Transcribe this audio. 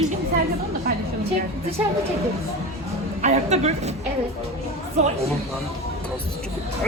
Düzgün bir selfie yapalım da paylaşalım. Çek, dışarıda çekeriz. Ayakta böyle. Evet. Oğlum ben.